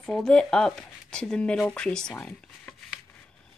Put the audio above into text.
Fold it up to the middle crease line.